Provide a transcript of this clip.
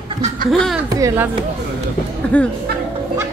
Sí, el hace.